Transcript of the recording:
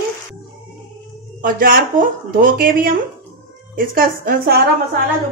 और जार को धो के भी हम इसका सारा मसाला जो